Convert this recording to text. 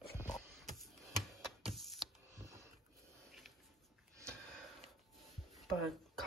But.